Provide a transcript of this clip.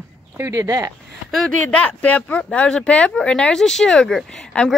Who did that? Who did that, Pepper? There's a Pepper and there's a Sugar. I'm